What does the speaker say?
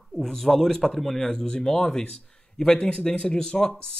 os valores patrimoniais dos imóveis e vai ter incidência de só